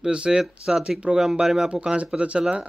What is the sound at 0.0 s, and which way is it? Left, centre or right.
Speech, right.